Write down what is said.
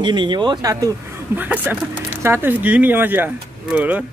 Gini, oh satu, Mas, satu segini ya Mas ya. Loh, loh.